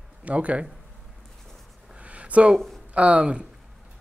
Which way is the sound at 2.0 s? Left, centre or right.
Right.